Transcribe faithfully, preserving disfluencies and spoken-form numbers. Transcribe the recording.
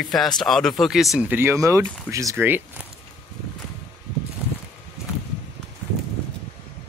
Fast autofocus in video mode, which is great.